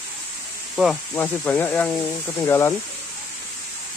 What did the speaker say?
Wah, masih banyak yang ketinggalan.